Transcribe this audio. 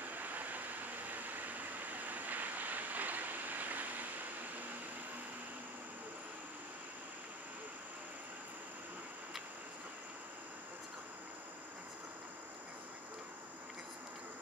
Let's go. Let's go. Let's go. That's my girl. That's my girl.